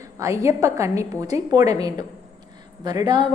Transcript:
ஐயப்ப கன்னி பூஜை போட வேண்டும். வருடா.